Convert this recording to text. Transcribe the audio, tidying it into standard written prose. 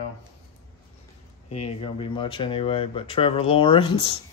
He ain't gonna be much anyway, but Trevor Lawrence.